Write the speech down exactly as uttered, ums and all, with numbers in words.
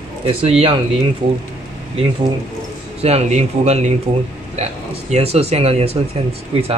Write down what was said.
也是一样，零伏，零伏，这样零伏跟零伏，两颜色线跟颜色线对插。